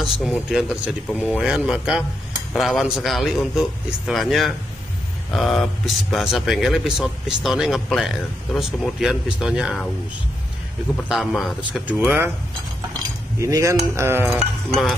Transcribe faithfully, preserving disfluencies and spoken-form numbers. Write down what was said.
Kemudian terjadi pemuaian, maka rawan sekali untuk istilahnya eh, bahasa bengkelnya pistonnya ngeplek, terus kemudian pistonnya aus. Itu pertama. Terus kedua, ini kan eh,